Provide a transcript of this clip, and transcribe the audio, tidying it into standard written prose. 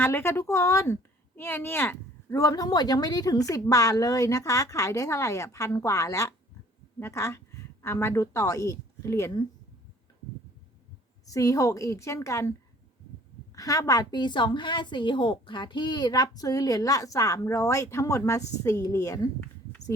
เลยค่ะทุกคน เนี่ยรวมทั้งหมดยังไม่ได้ถึง10 บาทเลยนะคะ ขายได้เท่าไหร่อ่ะพันกว่าแล้ว นะคะ มาดูต่ออีกเหรียญ46อีกเช่นกัน5 บาทปี2546ค่ะ ที่รับซื้อเหรียญละ300ทั้งหมดมา4เหรียญ